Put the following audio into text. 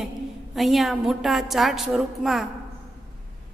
અહીંયા મોટા ચાર્ટ સ્વરૂપમાં.